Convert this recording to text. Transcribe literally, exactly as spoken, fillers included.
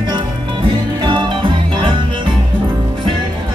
Let it all hang out.